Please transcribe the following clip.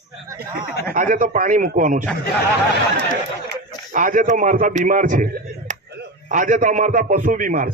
આજે તો પાણી મૂકવાનું છે, આજે તો મારતા બીમાર છે, આજે તો અમારતા પશુ બીમાર.